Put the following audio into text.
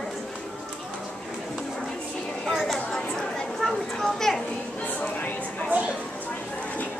Oh, that felt so good. Come on, let's go up there. Wait.